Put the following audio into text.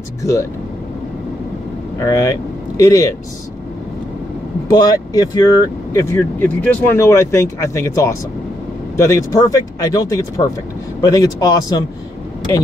It's good. All right? It is. But if you just want to know what I think, I think it's awesome. Do I think it's perfect? I don't think it's perfect, but I think it's awesome. And